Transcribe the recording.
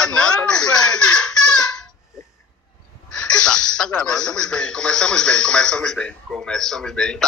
Não, velho. Tá gravando. Começamos bem, começamos bem, começamos bem, começamos bem.